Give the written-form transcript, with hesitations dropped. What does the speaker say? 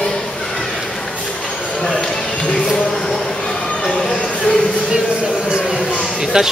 I-touch.